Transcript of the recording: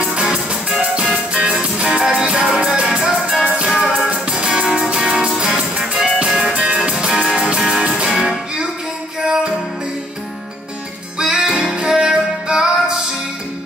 You can count on me when you cannot see.